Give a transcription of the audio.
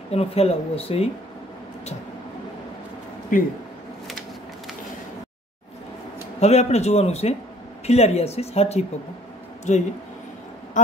એનો ફેલાવો હશે એ થાય. ક્લિયર? હવે આપણે જોવાનું છે ફિલારિયાસિસ, હાથી પગો. જોઈએ. આ.